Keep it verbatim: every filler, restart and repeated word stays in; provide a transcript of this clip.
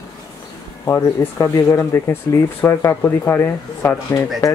और इसका भी अगर हम देखें स्लीव्स वर्क आपको दिखा रहे हैं, साथ में।